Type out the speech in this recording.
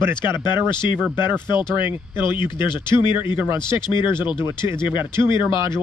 But it's got a better receiver, better filtering. There's a 2 meter, you can run 6 meters. It'll do a two, it's got a 2 meter module.